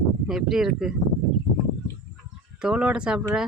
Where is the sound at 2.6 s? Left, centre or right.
Centre.